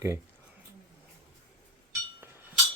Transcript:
Okay.